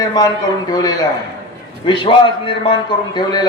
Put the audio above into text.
निर्माण करून ठेवलेला आहे, विश्वास निर्माण करून ठेवलेला.